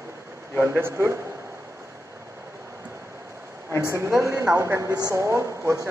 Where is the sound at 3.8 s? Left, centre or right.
Right.